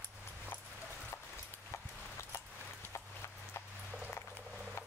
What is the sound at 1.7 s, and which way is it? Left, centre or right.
Clip-clop, left.